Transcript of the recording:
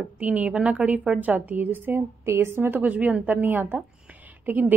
फटती नहीं है, वरना कढ़ी फट जाती है, जिससे टेस्ट में तो कुछ भी अंतर नहीं आता, लेकिन।